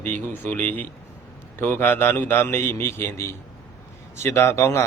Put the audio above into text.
သည်ဟု ဆိုလေ၏။ ထိုအခါ သာနုသာမဏေ၏မိခင်သည် ချစ်သားကောင်းလှ။